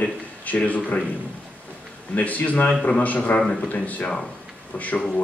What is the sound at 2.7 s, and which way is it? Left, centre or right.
Speech, centre.